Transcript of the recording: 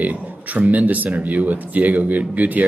A tremendous interview with Diego Gutierrez.